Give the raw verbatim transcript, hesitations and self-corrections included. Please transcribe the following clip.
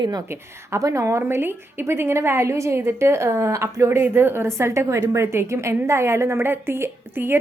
Okay. അപ്പോൾ normally ഇപ്പോൾ ഇതിങ്ങനെ വാല്യൂ ചെയ്തിട്ട് അപ്ലോഡ് ചെയ്ത് റിസൾട്ടൊക്കെ വരുമ്പോഴത്തേക്കും എന്തായാലും നമ്മുടെ തിയറി.